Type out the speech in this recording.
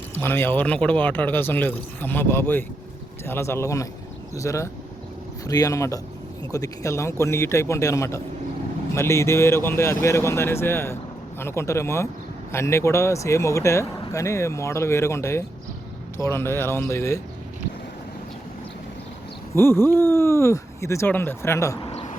మనం ఎవరిని కూడా వాటర్ అడగాల్సిన లేదు. అమ్మ బాబోయ్, చాలా చల్లగా ఉన్నాయి చూసారా, ఫ్రీ అనమాట. ఇంకో దిక్కుకి వెళ్దాం. కొన్ని ఈ టైప్ ఉంటాయి అనమాట. మళ్ళీ ఇది వేరేగా ఉంది, అది వేరేగా ఉంది అనేసి అనుకుంటారేమో. అన్నీ కూడా సేమ్ ఒకటే, కానీ మోడల్ వేరేగా ఉంటాయి. చూడండి ఎలా ఉందో ఇది. ఊహూ, ఇది చూడండి ఫ్రెండ్.